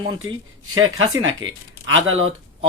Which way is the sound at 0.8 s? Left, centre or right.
Right.